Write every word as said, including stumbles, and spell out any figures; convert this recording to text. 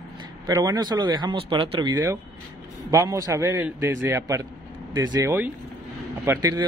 Pero bueno, eso lo dejamos para otro video. Vamos a ver el, desde, a par-, desde hoy, a partir de